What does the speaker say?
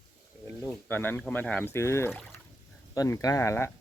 เป็นลูกตอนนั้นเขามาถามซื้อ ต้นกล้าละ